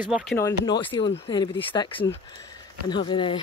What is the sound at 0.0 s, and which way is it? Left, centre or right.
Speech, centre.